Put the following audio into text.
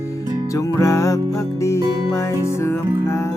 จงรักภักดีไม่เสื่อมคลา